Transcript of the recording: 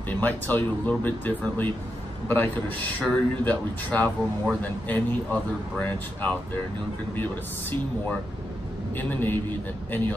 They might tell you a little bit differently, but I could assure you that we travel more than any other branch out there, and you're going to be able to see more in the Navy than any